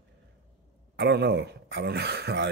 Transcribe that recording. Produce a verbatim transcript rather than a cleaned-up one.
I don't know. I don't know.